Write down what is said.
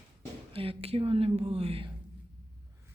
А які вони були?